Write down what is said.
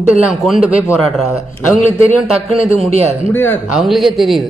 எல்லாம் கொண்டு போய் போராடுறாங்க. அவங்களுக்கு தெரியும் டக்குன்னு இது முடியாது, அவங்களுக்கே தெரியுது.